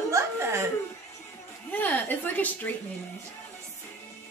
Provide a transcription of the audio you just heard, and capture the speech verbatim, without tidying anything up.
Love that. Yeah, it's like a street Nene.